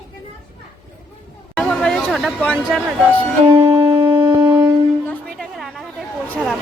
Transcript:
এখন বাজে 6:55, 10 মিনিট আগে রানাঘাটে পৌঁছালাম।